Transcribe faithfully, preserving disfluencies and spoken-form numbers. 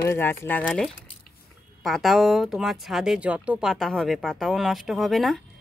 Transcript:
গাছ লাগালে পাতাও তোমার ছাদে যত পাতা হবে পাতাও নষ্ট হবে না।